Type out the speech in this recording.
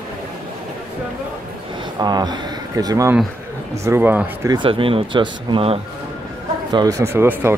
A keďže mám zhruba 40 minút času na to, aby som sa dostal